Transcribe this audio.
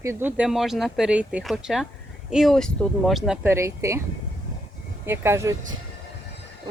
Піду, де можна перейти. Хоча і ось тут можна перейти. Як кажуть,